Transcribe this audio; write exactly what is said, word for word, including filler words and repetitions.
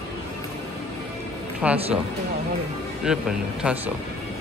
抓手，日本的抓手。